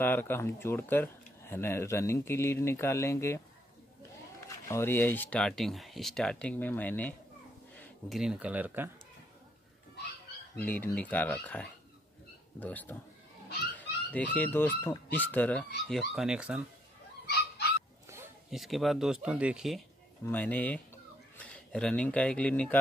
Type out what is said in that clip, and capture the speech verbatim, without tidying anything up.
तार का हम जोड़कर रनिंग की लीड निकालेंगे। और यह स्टार्टिंग है, स्टार्टिंग में मैंने ग्रीन कलर का लीड निकाल रखा है दोस्तों। देखिए दोस्तों इस तरह यह कनेक्शन। इसके बाद दोस्तों देखिए मैंने ये रनिंग का एक लीड निकाल।